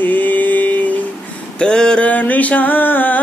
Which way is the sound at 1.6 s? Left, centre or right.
Centre.